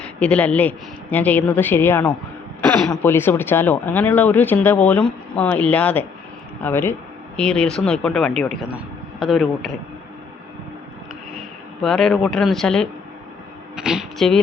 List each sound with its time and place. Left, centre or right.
0.0 s speech: centre
11.8 s speech: centre